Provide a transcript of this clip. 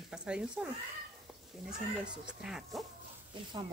Pasa de un solo. Viene siendo el sustrato. El famoso.